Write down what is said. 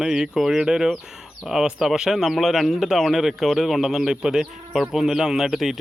ഈ കോഴിയുടെ ഒരു അവസ്ഥ. പക്ഷേ നമ്മൾ 2 തവണ റിക്കവറി കൊണ്ടുവന്നിട്ടുണ്ട്. ഇപ്പോൾ ഇത് കുഴപ്പമൊന്നുമില്ല, നന്നായിട്ട് തീറ്റ.